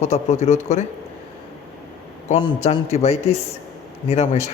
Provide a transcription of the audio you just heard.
প্রতিরোধ করে, কনজাংটিভাইটিস নিরাময়ে।